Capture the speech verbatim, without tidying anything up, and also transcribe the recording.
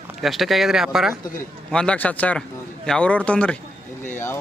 ಎಷ್ಟಕ್ಕೆ ಆಗ್ಯದ್ರಿ ವ್ಯಾಪಾರ? ಒಂದು ಲಕ್ಷ ಹತ್ತು ಸಾವಿರ. ಯಾವ್ರವ್ರು ತೊಂದ್ರಿ? ಇಲ್ಲಿ ಯಾವ.